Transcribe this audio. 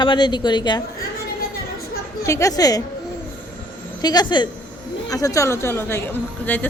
খাবার রেডি করি গা। ঠিক আছে, ঠিক আছে। আচ্ছা চলো চলো, যাইতে।